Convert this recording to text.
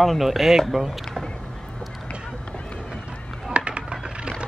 I don't know egg, bro.